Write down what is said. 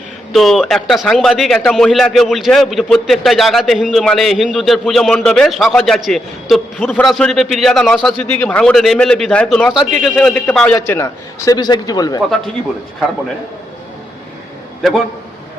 তো একটা সাংবাদিক একটা মহিলাকে বলছে যে প্রত্যেকটা জায়গাতে হিন্দু মানে হিন্দুদের পুজো মণ্ডপে শওকত যাচ্ছে, তো ফুরফুরা শরীফে পীরজাদা নওশাদ সিদ্দিকী ভাঙড়ের এমএলএ বিধায়ক, তো নওশাদকে সেখানে দেখতে পাওয়া যাচ্ছে না, সে বিষয়ে কিছু বলবেন? কথা ঠিকই বলেছে, খারাপ বলেন। দেখুন,